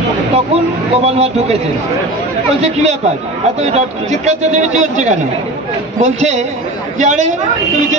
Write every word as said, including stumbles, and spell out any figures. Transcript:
তখন গোপাল ভাঁড় ঢুকেছে, বলছে কি ব্যাপার, এত চিৎকার চেঁচামেচি হচ্ছে কেন? বলছে যে আরে তুমি।